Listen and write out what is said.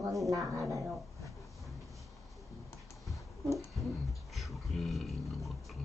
건 나 알아요. 죽에 있는 것도.